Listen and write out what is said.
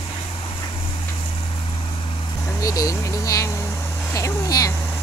Đường dây điện này đi ngang khéo quá nha.